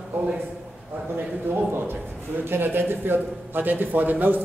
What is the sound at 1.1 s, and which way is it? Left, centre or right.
A man's voice, right.